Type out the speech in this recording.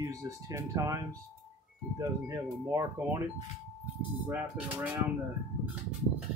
Use this 10 times. It doesn't have a mark on it. You wrap it around the